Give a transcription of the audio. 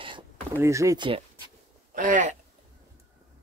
Лежите.